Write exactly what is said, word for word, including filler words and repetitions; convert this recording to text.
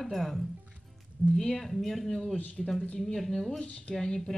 Две мерные ложечки. Там такие мерные ложечки, они прям.